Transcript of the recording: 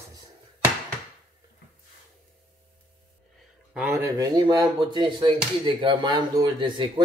Am revenit, mai am puțin și să închide, că mai am 20 de secunde.